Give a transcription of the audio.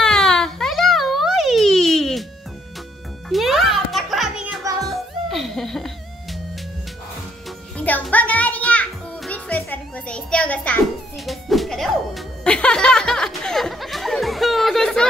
Olha, oi! Yeah. Ah, tá com a minha balança. Então, bom, galerinha, o vídeo foi, espero que vocês tenham gostado. Se gostou, cadê o Hugo? O Hugo.